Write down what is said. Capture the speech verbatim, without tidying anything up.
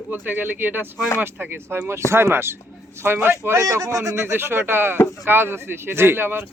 বলতে গেলে কি এটা ছয় মাস থাকে, ছয় মাস। ছয় মাস। ছয় মাস পরে তখন নিজস্ব একটা কাজ আছে, সেটা জি। হলে আবার।